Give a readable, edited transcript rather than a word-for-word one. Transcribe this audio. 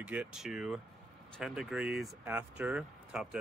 Get to 10 degrees after top dead.